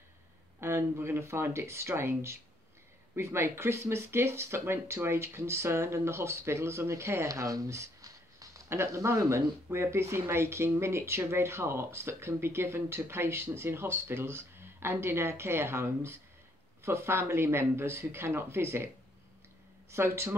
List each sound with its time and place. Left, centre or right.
0.6 s speech: right
19.9 s speech: right